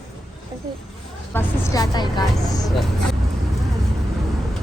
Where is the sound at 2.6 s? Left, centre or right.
Centre.